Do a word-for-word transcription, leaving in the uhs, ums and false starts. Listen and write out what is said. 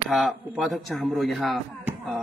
तथा उपाध्यक्ष हाम्रो यहाँ।